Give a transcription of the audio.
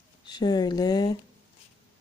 Şöyle.